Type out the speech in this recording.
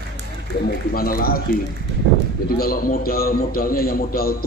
Ya mau gimana lagi? Jadi kalau modalnya ya modal.